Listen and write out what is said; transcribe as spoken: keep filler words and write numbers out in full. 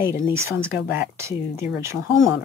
And these funds go back to the original homeowner.